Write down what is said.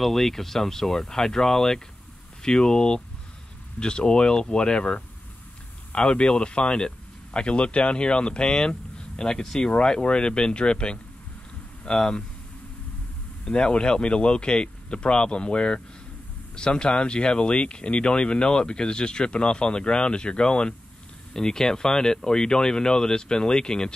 A leak of some sort, hydraulic, fuel, just oil, whatever, I would be able to find it. I could look down here on the pan and I could see right where it had been dripping. And that would help me to locate the problem, where sometimes you have a leak and you don't even know it because it's just dripping off on the ground as you're going and you can't find it, or you don't even know that it's been leaking until